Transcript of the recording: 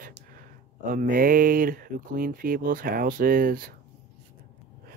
A maid who cleans people's houses.